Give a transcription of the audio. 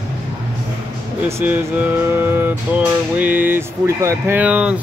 This is a bar, weighs 45 pounds.